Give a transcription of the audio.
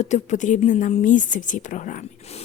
В потрібне нам місце в цій програмі.